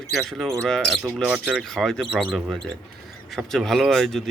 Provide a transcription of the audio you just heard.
আসলে ওরা এতগুলো বাচ্চারা খাওয়াইতে প্রবলেম হয়ে যায়। সবচেয়ে ভালো হয় যদি।